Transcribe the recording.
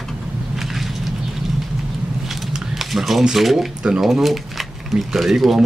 Man kann so den Nano mit der Lego